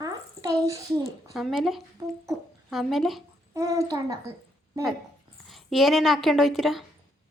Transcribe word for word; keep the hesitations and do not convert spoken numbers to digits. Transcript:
Pencil. ಆಮೇಲೆ? Book. ಆಮೇಲೆ? ತಗೊಂಡೋಗಿ ಬೇಕು. ಏನೇನು ಹಾಕ್ಕೊಂಡು ಹೋಯ್ತೀರಾ?